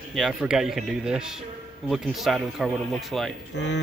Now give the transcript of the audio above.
Yeah, I forgot you can do this. Look inside of the car, what it looks like.